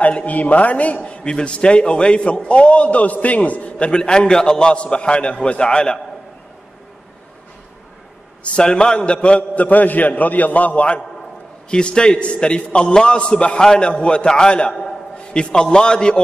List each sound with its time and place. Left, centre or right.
0.0 s a man's voice: left
3.8 s a man's voice: left
8.5 s a man's voice: left
9.6 s a man's voice: left
11.7 s a man's voice: left
14.7 s a man's voice: centre
15.1 s a man's voice: left